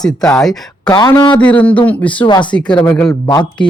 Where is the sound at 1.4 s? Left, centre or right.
Centre.